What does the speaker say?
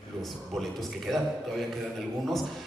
Los boletos que quedan, todavía quedan algunos.